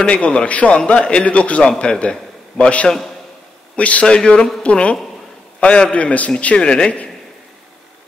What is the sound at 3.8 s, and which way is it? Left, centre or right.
A man's voice, left.